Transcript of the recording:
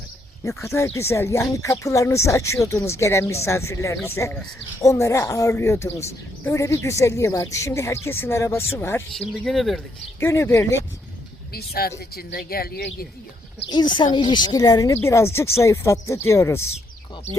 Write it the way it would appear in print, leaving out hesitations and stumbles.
Ne kadar güzel. Yani kapılarınızı açıyordunuz gelen misafirlerinize. Onlara ağırlıyordunuz. Böyle bir güzelliği vardı. Şimdi herkesin arabası var. Şimdi günübirlik. Günübirlik. Bir saat içinde geliyor gidiyor. İnsan ilişkilerini birazcık zayıflattı diyoruz.